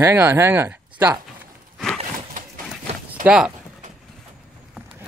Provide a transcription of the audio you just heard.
Hang on, hang on. Stop. Stop.